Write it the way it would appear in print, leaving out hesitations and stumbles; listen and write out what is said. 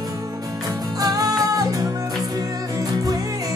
Ah, you're my beauty queen.